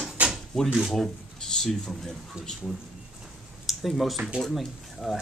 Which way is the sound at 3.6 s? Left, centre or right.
Centre.